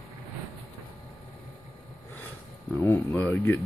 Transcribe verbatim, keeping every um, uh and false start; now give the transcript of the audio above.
I won't uh, get